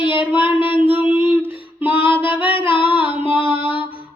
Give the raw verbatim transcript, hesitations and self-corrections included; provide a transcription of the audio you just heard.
வணங்கும் மாதவராமா.